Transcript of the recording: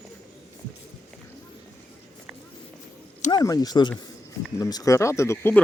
Ну, і ми дійшли вже до міської ради, до клубу.